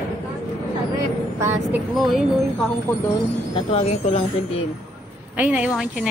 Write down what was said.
Sabi, plastic mo. Yun, yung kahon ko doon. Tatawagin ko lang si Bill. Ay, naiwan ko yung.